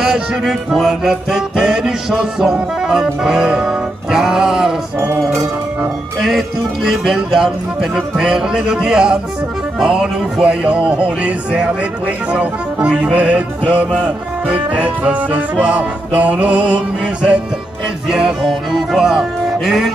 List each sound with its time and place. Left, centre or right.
0.0 s music: centre
6.1 s speech: centre
18.0 s music: centre